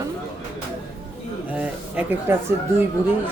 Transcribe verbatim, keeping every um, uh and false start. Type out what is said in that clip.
এক একটা আছে দুই ভরি।